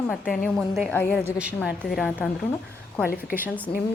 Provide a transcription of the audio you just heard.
ಮತ್ತು ನೀವು ಮುಂದೆ ಹೈಯರ್ ಎಜುಕೇಷನ್ ಮಾಡ್ತಿದ್ದೀರಾ ಅಂತಂದ್ರೂ ಕ್ವಾಲಿಫಿಕೇಷನ್ಸ್ ನಿಮ್ಮ.